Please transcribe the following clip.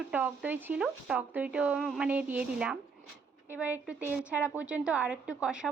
টক দই ছিল, টক দইটাও মানে দিয়ে দিলাম। এবার একটু তেল ছাড়া পর্যন্ত আর একটু কষাবো।